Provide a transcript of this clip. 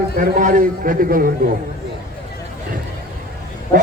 தருமாறு கேட்டுக்கொள்கின்றோம்.